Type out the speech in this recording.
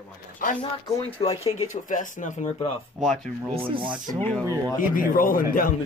I'm not going to. I can't get to it fast enough and rip it off. Watch him rolling, watch him go. Weird. He'd be rolling down the